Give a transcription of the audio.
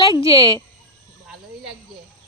লাগছে? ভালোই লাগছে।